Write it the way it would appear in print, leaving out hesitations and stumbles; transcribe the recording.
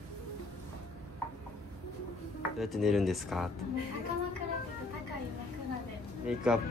どうやって寝るんですか？高枕とか高い枕で。メイクアッ。